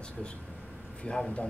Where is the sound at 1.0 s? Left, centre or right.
Centre.